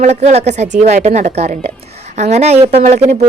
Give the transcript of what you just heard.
വിളക്കുകളൊക്കെ സജീവമായിട്ട് നടക്കാറുണ്ട്. അങ്ങനെ അയ്യപ്പൻ വിളക്കിന്.